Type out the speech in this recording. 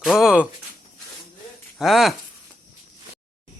ও হ্যাঁ।